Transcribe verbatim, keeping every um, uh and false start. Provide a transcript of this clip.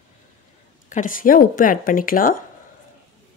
கடைசியாக உப்பு ஆட் பண்ணிக்கலாம்.